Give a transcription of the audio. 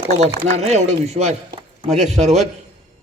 तो बसणार नाही, एवढा विश्वास माझ्या सर्वच.